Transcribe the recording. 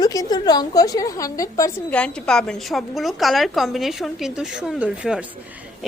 কিন্তু রংকসের 100% গ্যারান্টি পাবেন। সবগুলো কালার কম্বিনেশন কিন্তু সুন্দর ভিউয়ার্স।